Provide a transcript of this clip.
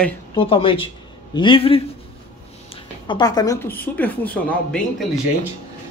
Totalmente livre. Um apartamento super funcional, bem inteligente.